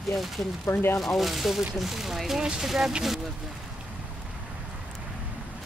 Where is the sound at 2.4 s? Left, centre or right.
Centre.